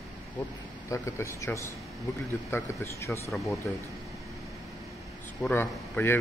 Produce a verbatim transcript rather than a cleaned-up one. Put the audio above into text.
Вот так это сейчас выглядит, так это сейчас работает. Скоро появится.